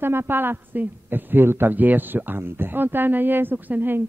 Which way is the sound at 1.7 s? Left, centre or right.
Right.